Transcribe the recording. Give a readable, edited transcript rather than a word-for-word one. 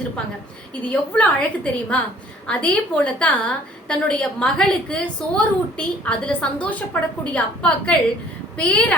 இருப்பாங்க. இது எவ்வளவு அழகு தெரியுமா? அதே போலதான் தன்னுடைய மகளுக்கு சோறு ஊட்டி அதுல சந்தோஷப்படக்கூடிய அப்பாக்கள் பேர்.